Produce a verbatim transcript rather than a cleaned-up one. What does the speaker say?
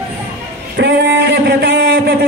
प्रौढ Pratap.